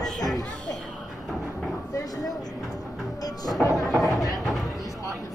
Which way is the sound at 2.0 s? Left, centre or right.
Left.